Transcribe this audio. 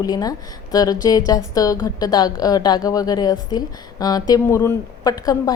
ना, तर जे जास्त घट्ट डाग वगैरे असतील ते मुरून पटकन.